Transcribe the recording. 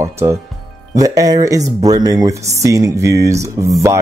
The area is brimming with scenic views,